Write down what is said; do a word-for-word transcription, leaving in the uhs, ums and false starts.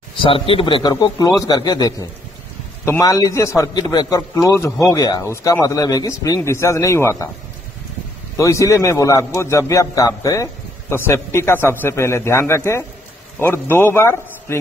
Circuit breaker को close करके देखें। तो मान लीजिए circuit breaker close हो गया, उसका मतलब है कि स्प्रिंग डिस्चार्ज नहीं हुआ था। तो इसीलिए मैं बोला आपको, जब भी आप काम करें तो सेफ्टी का सबसे पहले ध्यान रखें और दो बार स्प्रिंग।